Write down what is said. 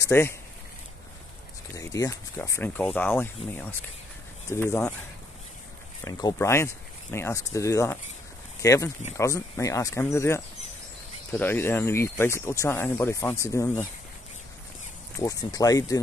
Day. It's a good idea. I've got a friend called Ali, I might ask to do that. A friend called Brian, might ask to do that. Kevin, my cousin, might ask him to do it. Put it out there in the wee bicycle chat. Anybody fancy doing the Forth and Clyde, doing